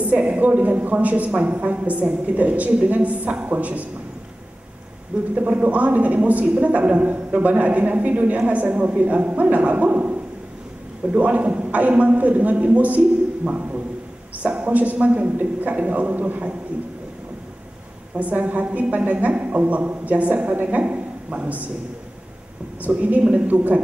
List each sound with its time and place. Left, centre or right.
0.0 s a woman's voice: right
5.3 s a woman's voice: right
11.1 s a woman's voice: right
18.1 s a woman's voice: right
22.8 s a woman's voice: right